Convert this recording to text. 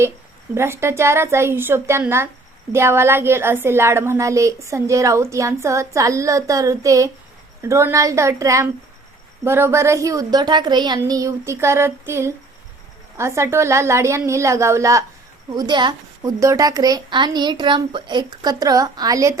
भ्रष्टाचाराचा हिशोब त्यांना द्यावा लागेल, असे लाड म्हणाले. संजय राऊत यांचं चाललं तर ते डोनाल्ड ट्रम्प बरोबरही उद्धव ठाकरे यांनी युती करतील, असा टोला लाड यांनी लगावला. उद्या उद्धव ठाकरे आणि ट्रम्प एकत्र आले.